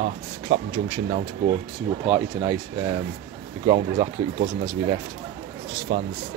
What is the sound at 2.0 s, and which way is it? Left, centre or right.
Speech, centre.